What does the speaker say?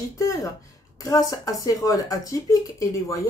Sagittaire, grâce à ses rôles atypiques et les voyages.